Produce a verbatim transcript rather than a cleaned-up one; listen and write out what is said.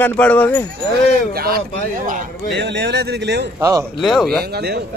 కనపడవు అవి. లేవు లేవు లేదు నీకు లేవు. లేవు. లేవు.